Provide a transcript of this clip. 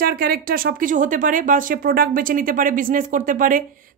Character সব কিছু হতে পারে, বা সে প্রোডাক্ট বেছে নিতে পারে, বিজনেস করতে পারে।